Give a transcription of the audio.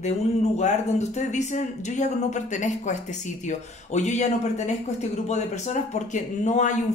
De un lugar donde ustedes dicen, yo ya no pertenezco a este sitio o yo ya no pertenezco a este grupo de personas porque no hay un